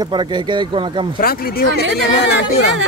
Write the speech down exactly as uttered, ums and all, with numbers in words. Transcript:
Para que se quede ahí con la cama. Franklin dijo que tenía miedo a la altura.